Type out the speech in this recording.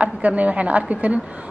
Arki karnay waxayna arki karin.